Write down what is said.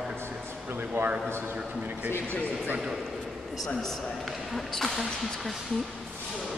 It's really wired. This is your communication system front door. This is about 2,000 square feet.